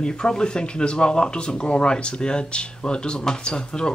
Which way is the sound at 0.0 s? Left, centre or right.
Left.